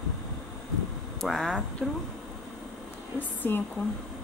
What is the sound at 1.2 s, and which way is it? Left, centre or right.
Speech, centre.